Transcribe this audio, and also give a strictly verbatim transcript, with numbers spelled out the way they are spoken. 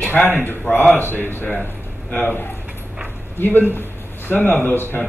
Challenge for us is that uh, even some of those countries.